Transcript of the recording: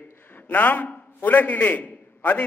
நாம் உலகிலே அதி